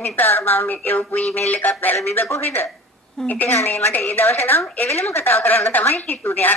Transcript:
නිසා මම එවපු ඊමේල් එකත් වැරදිද කොහෙද? ඉතින් අනේ මට ඒ දවසේ නම් ඒ වෙලෙම කතා කරන්න තමයි හිතුනේ.